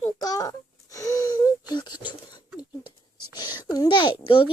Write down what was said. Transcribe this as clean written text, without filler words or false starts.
그러니까 여기 두면 근데 여기.